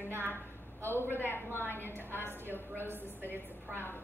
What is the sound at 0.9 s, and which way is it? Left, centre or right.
Speech, right.